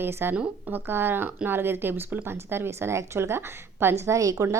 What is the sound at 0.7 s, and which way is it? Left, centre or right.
Speech, right.